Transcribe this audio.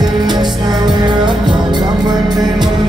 Now we're apart, got my name on.